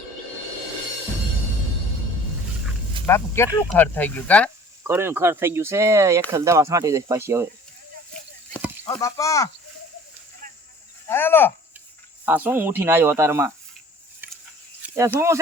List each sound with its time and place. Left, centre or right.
3.1 s speech: centre
4.8 s speech: centre
8.8 s speech: centre
10.4 s a sound: right
11.1 s speech: centre
12.2 s speech: centre
14.8 s a sound: centre